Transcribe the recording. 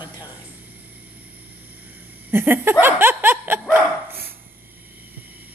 Time.